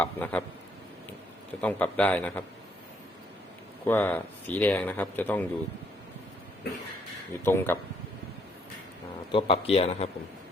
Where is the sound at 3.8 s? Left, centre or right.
Centre.